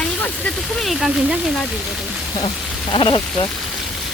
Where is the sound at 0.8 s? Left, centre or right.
Centre.